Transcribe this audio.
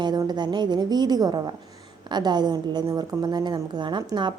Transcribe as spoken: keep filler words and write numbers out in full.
ആയതുകൊണ്ട് തന്നെ ഇതിന് വീതി കുറവാണ്. അതായത് കണ്ടില്ലേ, നിവർക്കുമ്പം തന്നെ നമുക്ക് കാണാം. നാൽപ്പത്.